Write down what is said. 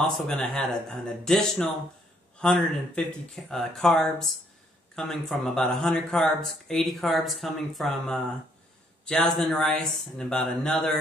Also going to add an additional 150 carbs coming from about 100 carbs, 80 carbs coming from jasmine rice, and about another